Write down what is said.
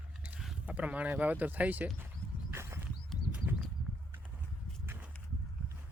આ પ્રમાણે વાવેતર થાય છે.